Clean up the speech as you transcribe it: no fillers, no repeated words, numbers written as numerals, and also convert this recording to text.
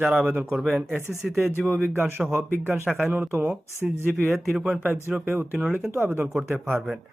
যারা আবেদন করবেন, এসএসসিতে জীববিজ্ঞান সহ বিজ্ঞান শাখায় ন্যূনতম সিজিপিএ 3.50 পেয়ে উত্তীর্ণ হলে কিন্তু আবেদন করতে পারবেন।